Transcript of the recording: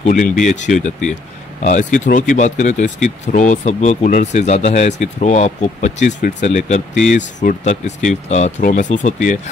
Cooling भी अच्छी हो जाती है। इसकी थ्रो की बात करें तो इसकी थ्रो सब कूलर से ज़्यादा है। इसकी थ्रो आपको 25 फीट से लेकर 30 फुट तक इसकी थ्रो महसूस होती है।